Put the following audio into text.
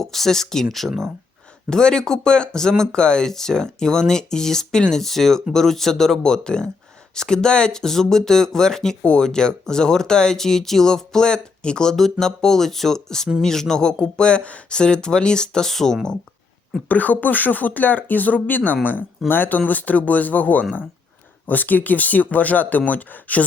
Все скінчено. Двері купе замикаються, і вони зі спільницею беруться до роботи. Скидають з убитої верхній одяг, загортають її тіло в плед і кладуть на полицю сміжного купе серед валіз та сумок. Прихопивши футляр із рубінами, Найтон вистрибує з вагона. Оскільки всі вважатимуть, що